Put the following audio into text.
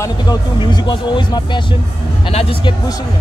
Wanted to go to. Music was always my passion, and I just kept pushing.